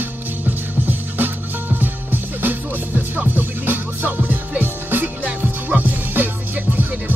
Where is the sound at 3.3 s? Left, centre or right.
Right.